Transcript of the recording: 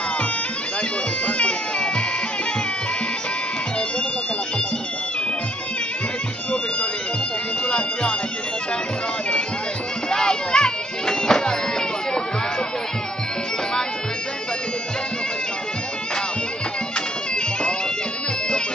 Dai così, tranquillo. È l'unico che l'ha fatto. Metti subito lì, tieni giù l'azione, tieni il centro e poi il centro. Dai, Franci! Le mani in presenza, tieni il centro, poi il centro. Bravo. Ok, rimetti dopo.